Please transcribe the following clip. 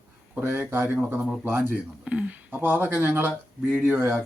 കുറേ കാര്യങ്ങളൊക്കെ നമ്മൾ പ്ലാൻ ചെയ്യുന്നുണ്ട്. അപ്പോൾ അതൊക്കെ ഞങ്ങൾ വീഡിയോയാക്കി.